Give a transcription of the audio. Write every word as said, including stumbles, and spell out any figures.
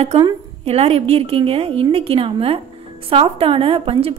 வணக்கம், எல்லோரும் எப்படி இருக்கீங்க? இன்றைக்கி நாம் சாஃப்டான பஞ்சு